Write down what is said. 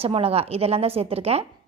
பச்சை மிளகா இதெல்லாம் தான் சேர்த்துருக்கேன்.